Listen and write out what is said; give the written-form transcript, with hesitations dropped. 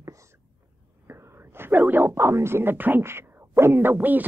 Throw your bombs in the trench when the weasel.